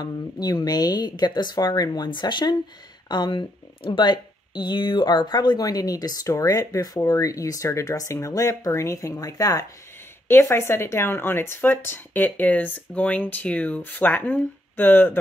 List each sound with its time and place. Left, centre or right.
0.0 s speech: left
6.2 s speech: left
7.0 s speech: left
9.2 s speech: left
10.2 s speech: left